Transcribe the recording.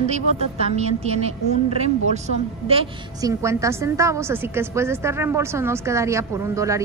Ibotta también tiene un reembolso de 50 centavos, así que después de este reembolso nos quedaría por $1.